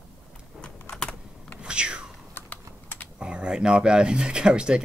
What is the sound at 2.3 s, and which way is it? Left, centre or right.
Typing, left.